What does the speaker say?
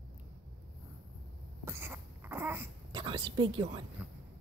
That was a big yawn.